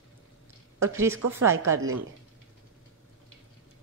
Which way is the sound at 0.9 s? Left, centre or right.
Centre.